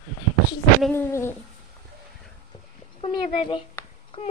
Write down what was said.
She's a mini me. Come here, baby. Come.